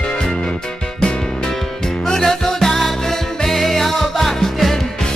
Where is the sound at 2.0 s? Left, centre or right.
Centre.